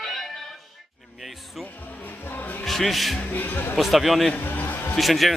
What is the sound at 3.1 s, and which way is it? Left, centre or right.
Speech, left.